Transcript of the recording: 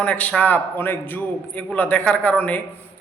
অনেক সাপ, অনেক যুগ এগুলা দেখার কারণে।